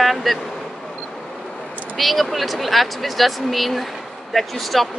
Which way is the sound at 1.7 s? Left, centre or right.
Right.